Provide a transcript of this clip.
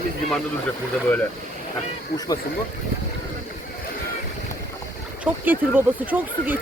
Limanda duracak burada böyle. Heh, uçmasın bu. Çok getir babası, çok su getir.